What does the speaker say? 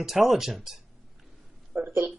Intelligent. Porque